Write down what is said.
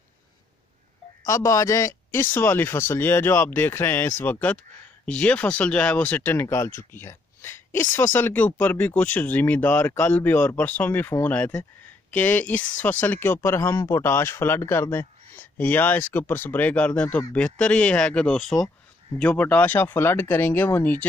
अब आ जाएं इस वाली फसल, ये जो आप देख रहे हैं इस वक्त, ये फसल जो है वो सिट्टे निकाल चुकी है। इस फसल के ऊपर भी कुछ ज़मींदार कल भी और परसों भी फ़ोन आए थे कि इस फसल के ऊपर हम पोटाश फ्लड कर दें या इसके ऊपर स्प्रे कर दें। तो बेहतर ये है कि दोस्तों जो पोटाश आप फ्लड करेंगे वो नीचे।